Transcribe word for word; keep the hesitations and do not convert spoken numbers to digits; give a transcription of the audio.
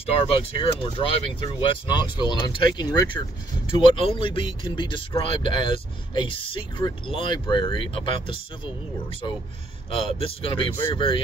Starbucks here, and we're driving through West Knoxville, and I'm taking Richard to what only be can be described as a secret library about the Civil War. So uh, this is gonna be very, very